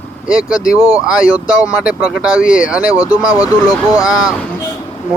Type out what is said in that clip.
એક દીવો આ યોદ્ધાઓ માટે પ્રગટાવીએ અને વધુમાં વધુ લોકો આ.